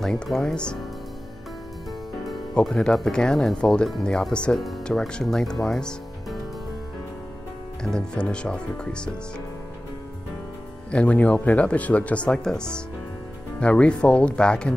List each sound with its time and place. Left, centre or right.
0.0 s speech: centre
2.5 s speech: centre
4.6 s speech: centre
4.8 s speech: centre
7.8 s speech: centre
10.9 s speech: centre